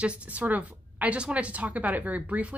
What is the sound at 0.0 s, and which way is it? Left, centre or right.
A woman's voice, right.